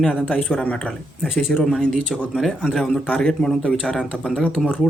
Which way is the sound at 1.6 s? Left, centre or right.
Centre.